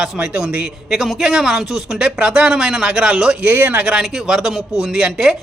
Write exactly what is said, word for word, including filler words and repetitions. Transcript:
అయితే ఉంది. ఇక ముఖ్యంగా మనం చూసుకుంటే ప్రధానమైన నగరాల్లో ఏ ఏ నగరానికి వరద ముప్పు ఉంది అంటే.